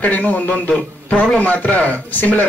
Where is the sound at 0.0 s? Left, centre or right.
Left.